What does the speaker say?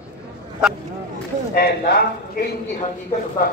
ऐ अल्लाह, इल्म की हकीकत।